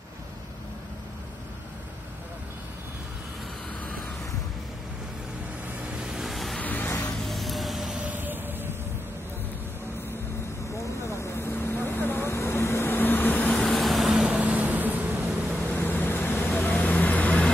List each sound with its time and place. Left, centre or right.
6.0 s vehicle: centre
6.6 s music: left
6.9 s music: left
7.2 s spray: centre
8.0 s a sound: right
10.8 s vehicle: left
13.6 s vehicle: centre
14.4 s vehicle: right
15.7 s vehicle: left